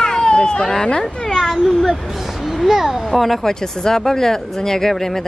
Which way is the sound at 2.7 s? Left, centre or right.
Centre.